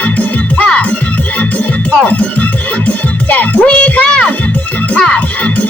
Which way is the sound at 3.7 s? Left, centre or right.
Left.